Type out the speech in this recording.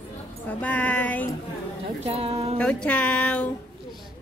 Bye-bye. Ciao, ciao. Ciao, ciao.